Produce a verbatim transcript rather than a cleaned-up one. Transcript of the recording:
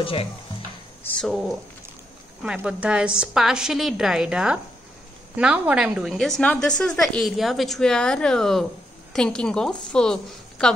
Project. So my Buddha is partially dried up. Now what I'm doing is, now this is the area which we are uh, thinking of uh, covering.